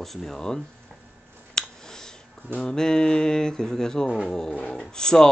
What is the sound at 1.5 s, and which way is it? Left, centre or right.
Finger snapping, centre.